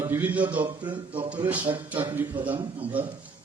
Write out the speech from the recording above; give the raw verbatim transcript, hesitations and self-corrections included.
বিভিন্ন দপ্তরে দপ্তরের চাকরি প্রদান আমরা।